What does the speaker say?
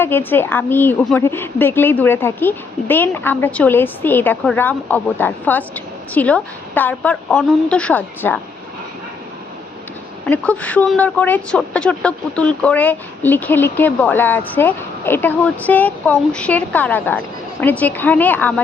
লাগে যে আমি মানে দেখলেই দূরে থাকি। দেন আমরা চলে এসেছি, এই দেখো রাম অবতার ফার্স্ট ছিল, তারপর অনন্ত শয্যা, মানে খুব সুন্দর করে ছোট্ট ছোট্ট পুতুল করে লিখে লিখে বলা আছে। এটা হচ্ছে কংসের কারাগার, মানে যেখানে।